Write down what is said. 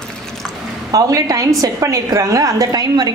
அவங்களே time set பண்ணியிருக்கிறாங்க. அந்த டைம் வரைக்கும்.